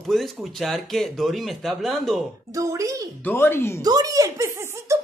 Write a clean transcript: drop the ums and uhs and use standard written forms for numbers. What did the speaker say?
Puedo escuchar que Dory me está hablando. ¡Dory! ¡Dory! ¡Dory, el pececito!